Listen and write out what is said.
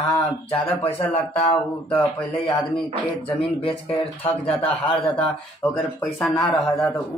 हाँ, ज़्यादा पैसा लगता वो तो पहले ही आदमी खेत जमीन बेच कर थक जाता, हार जाता, अगर पैसा ना रहा तो।